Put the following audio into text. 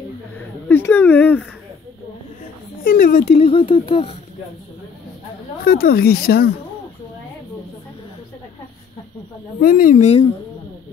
מה שלומך? הנה באתי לראות אותך. איך את מרגישה? מה העניינים?